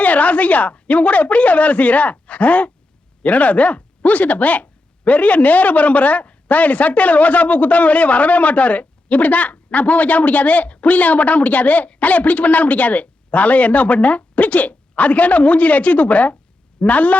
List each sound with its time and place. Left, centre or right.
0.0 s speech: left